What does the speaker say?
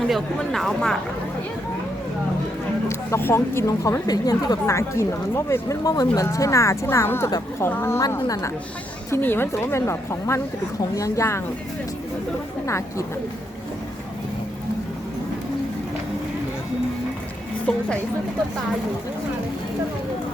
เดียวคือมันหนาวมากอะ แล้วของกินของเขามันเป็นอย่างที่แบบน่ากินอะมันบ่เหมือน China China มันจะแบบของมันๆทั้งนั้นอะ ที่นี่มันจะว่าเป็นแบบของมันมันจะเป็นของย่างๆมันน่ากินอะ สงสัยซื้อตุ๊กตาอยู่ตั้งนานเลยจะลงมา